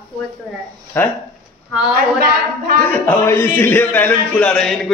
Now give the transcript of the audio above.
वो तो है। हैं? हाँ, हो रहा है। अब इसीलिए बैलून फुला रहे हैं इनको।